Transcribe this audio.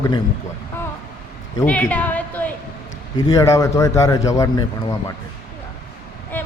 નહીં મૂકવાનું. હા. પીરિયડ એવું કીધું? આવે તોય. પીરિયડ આવે તોય તારે જવાનું નહીં ભણવા માટે. એમ.